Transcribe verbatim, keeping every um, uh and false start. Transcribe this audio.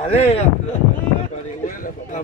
Alea.